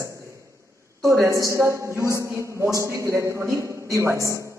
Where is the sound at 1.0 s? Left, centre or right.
Right.